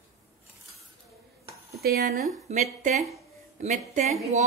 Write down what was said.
ಮತ್ತೆ ಯಾನು ಮೆತ್ತೆ ಮೆತ್ತೆ.